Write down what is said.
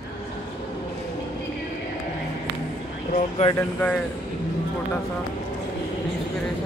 Rock garden का छोटा सा इंस्पिरेशन।